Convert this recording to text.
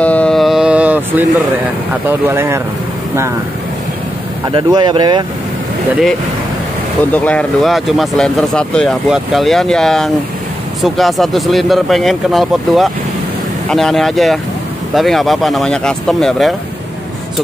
Silinder ya, atau dua leher. Nah, ada dua ya, Bre ya. Jadi untuk leher dua cuma silencer satu ya. Buat kalian yang suka satu silinder pengen knalpot dua, aneh-aneh aja ya. Tapi nggak apa-apa, namanya custom ya, Bre.